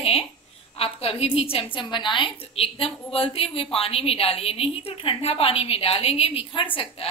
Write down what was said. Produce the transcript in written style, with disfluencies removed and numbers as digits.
आप कभी भी चमचम बनाएं तो एकदम उबलते हुए पानी में डालिए, नहीं तो ठंडा पानी में डालेंगे बिखर सकता।